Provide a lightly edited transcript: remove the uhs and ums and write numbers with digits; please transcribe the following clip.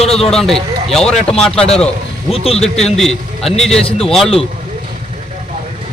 చూడండి ఎవరు ఎట్ట మాట్లాడారో, బూతులు తిట్టింది, అన్నీ చేసింది వాళ్ళు.